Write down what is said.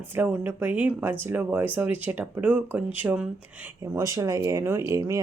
ఉండిపోయి మధ్యలో voice over ఇచ్చేటప్పుడు కొంచెం ఎమోషనల్ అయ్యాను. ఏమీ.